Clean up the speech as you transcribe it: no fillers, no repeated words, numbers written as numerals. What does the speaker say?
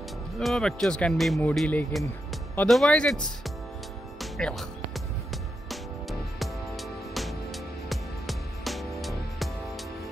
Pictures can be moody, लेकिन otherwise it's.